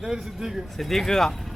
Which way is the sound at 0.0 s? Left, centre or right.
Centre.